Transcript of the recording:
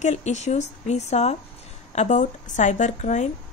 Issues we saw about cybercrime.